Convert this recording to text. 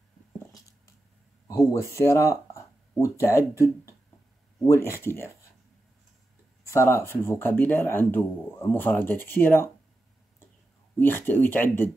هو الثراء والتعدد والاختلاف. ثراء في ال vocabulaire، عنده مفردات كثيرة ويتعدد.